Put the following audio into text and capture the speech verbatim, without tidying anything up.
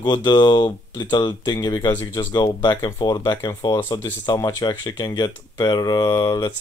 Good uh, little thingy, because you just go back and forth, back and forth. So this is how much you actually can get per, uh, let's